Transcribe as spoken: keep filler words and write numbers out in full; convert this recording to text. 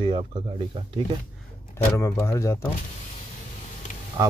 आपका गाड़ी का, ठीक है। ठहरो मैं बाहर जाता हूँ। आप।